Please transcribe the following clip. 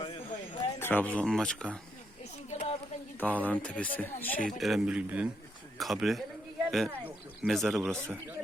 Trabzon Maçka Dağların tepesi, Şehit Eren Bülbül'ün kabri ve mezarı burası.